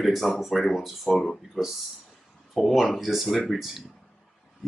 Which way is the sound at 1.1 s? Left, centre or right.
Centre.